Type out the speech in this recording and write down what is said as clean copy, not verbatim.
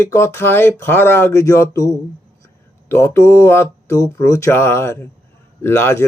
কথায় ফারাক যত, তত আত্মপ্রচার। লাজ।